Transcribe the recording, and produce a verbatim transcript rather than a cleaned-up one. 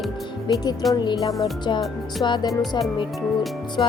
બેથી ત્રણ લીલા મરચાં, સ્વાદ અનુસાર મીઠું, સ્વાદ.